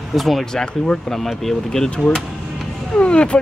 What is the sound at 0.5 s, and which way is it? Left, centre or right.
Speech, centre.